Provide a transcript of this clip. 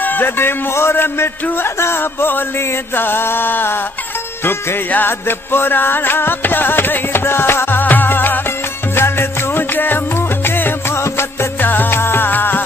جڏهن مور مٺوئڙا ٻوليندا، توکي ياد پراڻا پيا ايندا. جل تنهنجي منهنجي محبت جا.